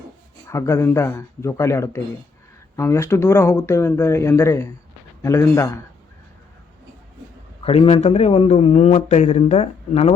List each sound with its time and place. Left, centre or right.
0.4 s speech: centre
7.6 s a man's voice: left